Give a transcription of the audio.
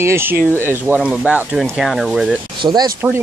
Issue is what I'm about to encounter with it. So that's pretty